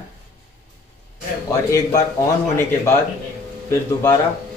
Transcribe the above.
और एक बार ऑन होने के बाद फिर दोबारा।